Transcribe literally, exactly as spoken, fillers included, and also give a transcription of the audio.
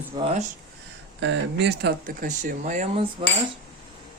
Var. Bir tatlı kaşığı mayamız var.